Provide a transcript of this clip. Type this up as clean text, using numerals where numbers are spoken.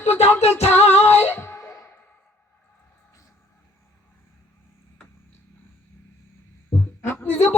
একটু জানতে চাই, আপনি যে।